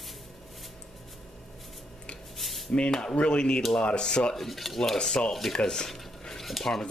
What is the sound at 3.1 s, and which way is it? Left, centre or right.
Speech, left.